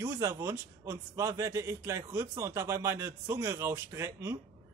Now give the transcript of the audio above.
Userwunsch, und zwar werde ich gleich rülpsen und dabei meine Zunge rausstrecken.